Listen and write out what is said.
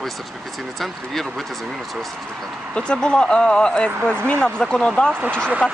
Сертифікаційний центр і робити заміну цього сертифікату. То це була якби зміна в законодавство, чи що яка?